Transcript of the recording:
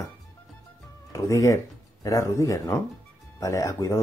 Rüdiger. Era Rüdiger, ¿no? Vale, a cuidado.